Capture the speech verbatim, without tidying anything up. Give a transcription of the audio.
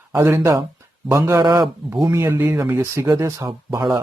ಆದ್ರಿಂದ ಬಂಗಾರ ಭೂಮಿಯಲ್ಲಿ ನಮಗೆ ಸಿಗದೆ ಸಹ ಬಹಳ.